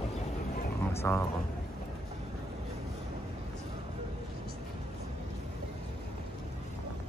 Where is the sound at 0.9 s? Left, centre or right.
Centre.